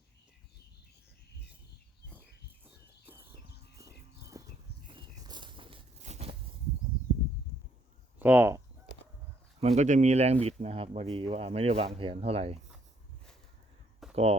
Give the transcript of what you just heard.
ก็ มันก็จะมีแรงบิดนะครับพอดีว่าไม่ได้วางแผนเท่าไหร่ ก็